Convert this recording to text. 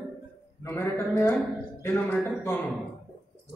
Numerator में और denominator दोनों में।